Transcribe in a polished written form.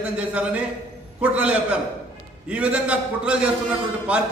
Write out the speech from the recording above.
చేశారని కుట్రలు చెప్పారు. ఈ విధంగా కుట్రలు చేస్తున్నటువంటి పార్టీ.